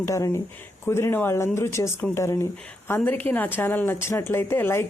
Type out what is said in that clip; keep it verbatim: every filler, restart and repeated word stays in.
చేసుకుంటారని, కుదిరిన వాళ్ళందరూ చేసుకుంటారని. అందరికీ నా ఛానల్ నచ్చినట్లయితే లైక్.